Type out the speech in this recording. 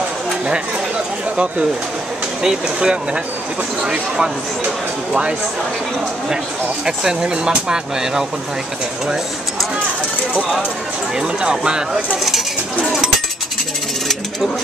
นะฮะ ก็คือ นี่เป็นเครื่องนะฮะ Deposit Refund Device นะออก accent ให้มันมาก ๆ หน่อย เราคนไทยกระแดะไว้ ปุ๊บเหรียญมันจะออกมา หนึ่งเหรียญปุ๊บ